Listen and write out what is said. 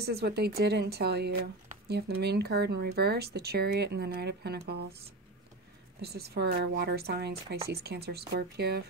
This is what they didn't tell you. You have the Moon card in reverse, the Chariot, and the Knight of Pentacles. This is for water signs, Pisces, Cancer, Scorpio.